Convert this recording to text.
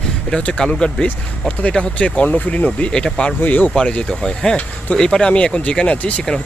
এটা হচ্ছে কালুরঘাট ব্রিজ, অর্থাৎ এটা হচ্ছে কর্ণফুলী নদী, এটা পার হয়ে ওপারে যেতে হয়। হ্যাঁ, তো এই পারে আমি এখন যেখানে আছি সেখানে।